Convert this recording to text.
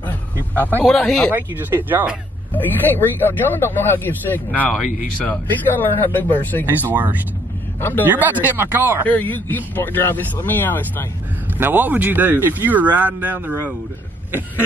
I think what I hit? I think you just hit John. You can't read. John don't know how to give signals. No, he sucks. He's got to learn how to do better signals. He's the worst. I'm done. You're about to hit my car. Here, you drive this. Let me out this thing. Now, what would you do if you were riding down the road?